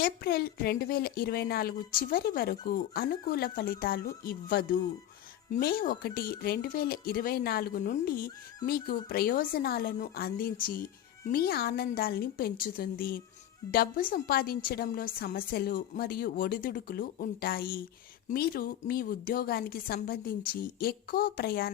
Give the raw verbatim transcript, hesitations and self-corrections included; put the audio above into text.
April రెండు వేల ఇరవై నాలుగు చివరి వరకు అనుకూల ఫలితాలు ఇవ్వదు. మే ఒకటి రెండు వేల ఇరవై నాలుగు నుండి మీకు ప్రయోజనాలను అందించి మీ ఆనందాల్ని పెంచుతుంది. డబ్బు సంపాదించడంలో సమస్యలు మరియు ఒడిదుడుకులు ఉంటాయి. మీరు మీ ఉద్యోగానికి సంబంధించి ఎక్కువ ప్రయాణం.